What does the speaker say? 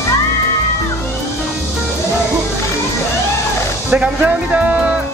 네, 감사합니다.